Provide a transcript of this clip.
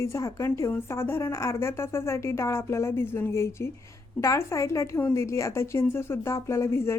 झाकण ठेवून साधारण अर्ध्या तासासाठी डाळ आपल्याला भिजवून घ्यायची. डाळ साईडला ठेवून दिली. आता चिंचसुद्धा आपल्याला भिजत.